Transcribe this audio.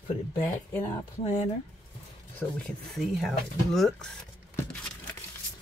Put it back in our planner so we can see how it looks.